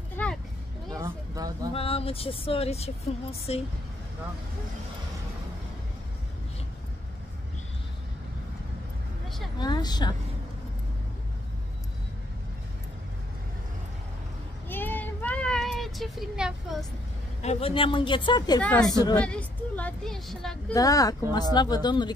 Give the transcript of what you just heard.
Drag, nu Da, da, da. Mamă, ce soare, ce frumos e. Da. Așa. Așa. E, vai, ce frig ne-a fost. Ai văzut, ne-am înghețat ieri, fraților. Da, și mai ales tu la tine și la gât. Da, acum, slavă Domnului.